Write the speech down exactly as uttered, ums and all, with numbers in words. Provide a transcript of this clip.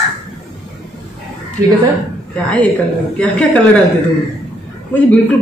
ठीक है सर। क्या है ये कलर, क्या क्या कलर डालते तुम? मुझे बिल्कुल।